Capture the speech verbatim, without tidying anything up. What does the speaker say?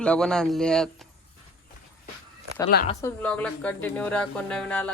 पण आणल्यात. चला, असंच ब्लॉगला कंटिन्यू राहा. कोण नवीन आला.